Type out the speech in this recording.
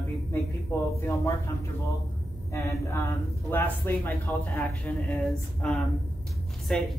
Make people feel more comfortable. And lastly, my call to action is say,